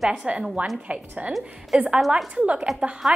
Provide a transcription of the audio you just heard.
Batter in one cake tin is I like to look at the height.